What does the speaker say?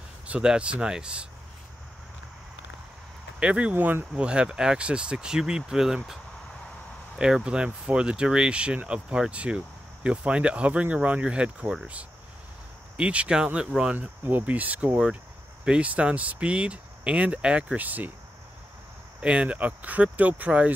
So that's nice. Everyone will have access to QB Blimp Airblimp for the duration of part 2. You'll find it hovering around your headquarters. Each gauntlet run will be scored based on speed and accuracy, and a crypto prize.